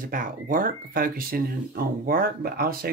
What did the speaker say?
About work, focusing on work, but also